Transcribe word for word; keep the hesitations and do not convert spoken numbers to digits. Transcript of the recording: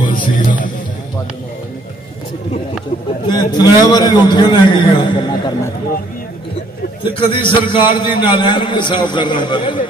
सीगा ते त्रै बारी रोटियां लै के गया ते कदी सरकार दी नालैन में साफ करना।